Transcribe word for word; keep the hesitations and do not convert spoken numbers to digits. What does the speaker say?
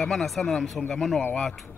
Sana na msongamano wa watu.